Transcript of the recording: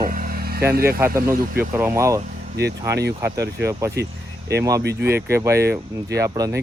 સેન્દ્રિય ખાતરનો જ ઉપયોગ કરવામાં આવે, જે છાણિયું ખાતર છે. પછી એમાં બીજું એક કે ભાઈ જે આપણે નહીં.